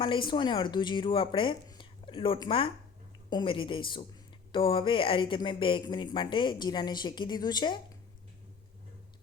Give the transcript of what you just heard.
લઈશું અને અડધું જીરું આપણે લોટમાં ઉમેરી દઈશું. તો હવે આ રીતે મેં 2-1 મિનિટ માટે જીરાને શેકી દીધું છે.